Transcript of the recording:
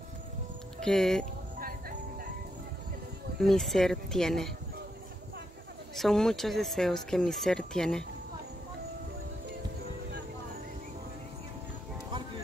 Que mi ser tiene. Son muchos deseos que mi ser tiene.